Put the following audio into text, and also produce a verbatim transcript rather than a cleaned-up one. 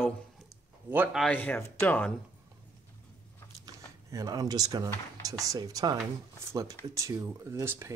What I have done, and I'm just gonna, to save time, flip to this page.